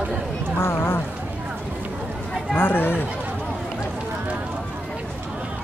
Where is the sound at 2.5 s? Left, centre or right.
Left.